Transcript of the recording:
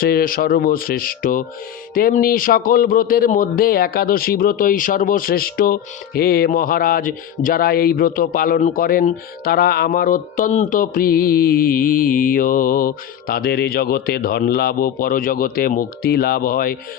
সর্বশ্রেষ্ঠ। তেমনি সকল ব্রতের মধ্যে একাদশী ব্রতই সর্বশ্রেষ্ঠ। হে মহারাজ, যারা এই ব্রত পালন করেন তারা আমার অত্যন্ত প্রিয়। তাদের এ জগতে ধন লাভ ও পরজগতে মুক্তি লাভ হয়।